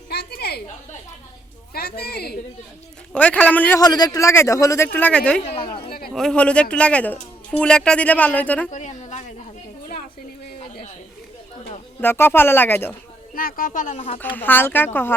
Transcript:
ওই খালামণির হলুদ একটু লাগাই দাও, হলুদ একটু লাগাই দাও, ওই হলুদ একটু লাগাই দাও। ফুল একটা দিলে ভালো হতো না? দাও, কপালে লাগাই দাও। না, কপালে না, হাতে। হালকা।